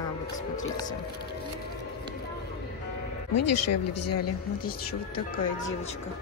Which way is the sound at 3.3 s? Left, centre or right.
Left.